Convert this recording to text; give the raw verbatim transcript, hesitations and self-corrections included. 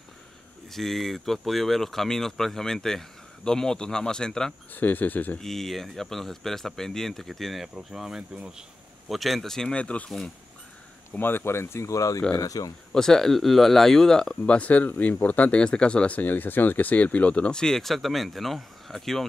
Si tú has podido ver los caminos, prácticamente dos motos nada más entran. Sí, sí, sí, sí. Y eh, ya pues nos espera esta pendiente que tiene aproximadamente unos ochenta, cien metros con, con más de cuarenta y cinco grados de Claro. inclinación. O sea, la, la ayuda va a ser importante en este caso las señalizaciones que sigue el piloto, ¿no? Sí, exactamente, ¿no? Aquí vamos.